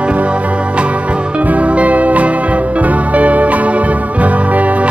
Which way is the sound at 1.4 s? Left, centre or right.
Right.